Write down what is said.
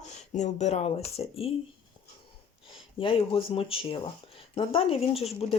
не вбиралася, і я його змочила. Надалі він же ж буде.